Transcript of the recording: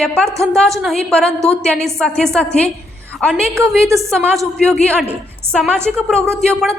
વેપાર ધંધા જ નહીં, પરંતુ તેની સાથે સાથે અનેકવિધ સમાજ ઉપયોગી અને સામાજિક પ્રવૃત્તિઓ પણ.